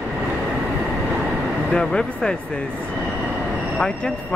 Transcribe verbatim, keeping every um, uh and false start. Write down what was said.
The website says I can't find.